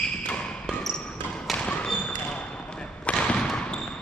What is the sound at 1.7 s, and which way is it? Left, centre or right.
Basketball bounce, left.